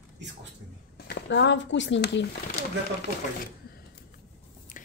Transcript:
Искусственный. Да, вкусненький. Ну, для тортов пойдет.